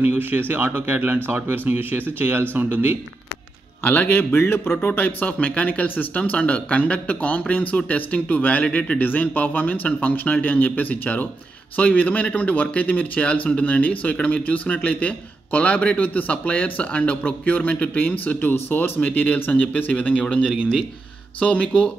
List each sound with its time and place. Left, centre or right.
0.0 s speech: right
3.8 s a man's voice: left
5.2 s speech: left